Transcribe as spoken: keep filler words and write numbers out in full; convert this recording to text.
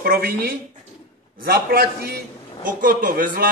Proviní, zaplatí, pokud to vezla.